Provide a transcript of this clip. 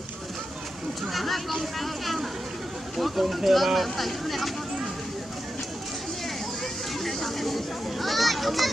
មួយគុំគ្នាមក។